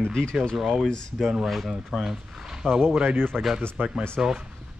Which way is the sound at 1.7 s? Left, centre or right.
Centre.